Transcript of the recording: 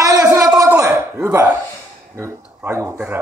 Ylös, ylös, tule, tule! Hyvä. Nyt raju terä.